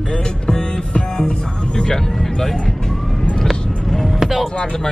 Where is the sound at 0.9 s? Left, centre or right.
Left.